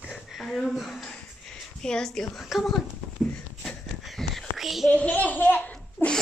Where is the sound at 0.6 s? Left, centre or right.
Centre.